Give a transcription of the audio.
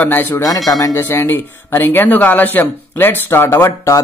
Nice video అని comment చేసేయండి. మరి ఇంకెందుకు ఆలస్యం, let's start our topic.